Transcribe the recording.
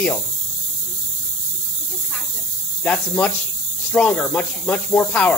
It just has it. That's much stronger, much, much more power.